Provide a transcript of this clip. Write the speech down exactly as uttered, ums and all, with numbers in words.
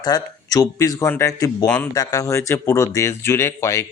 অর্থাৎ চব্বিশ ঘন্টা একটি বন্ধ ডাকা হয়েছে পুরো দেশ জুড়ে কয়েক।